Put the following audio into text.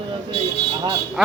আহার।